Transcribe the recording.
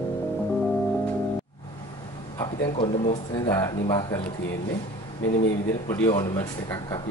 අපි දැන් කොණ්ඩ මෝස්තරේ නිමා කරලා තියෙන්නේ. මෙන්න මේ විදිහට පොඩි ඕනමන්ට්ස් එකක් අපි.